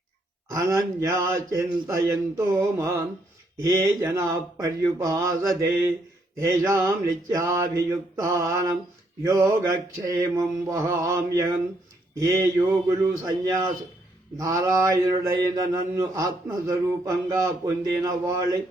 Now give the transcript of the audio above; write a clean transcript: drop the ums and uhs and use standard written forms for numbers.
అనన్యా చింతయంతో మాం ఏ జనా పర్యుపాసతే తేషాం నిత్యాభియుక్తానం యోగక్షేమం వహామ్యహం. ఏ యోగులు సన్యాసు నారాయణుడైన నన్ను ఆత్మస్వరూపంగా పొందిన వాళ్ళై.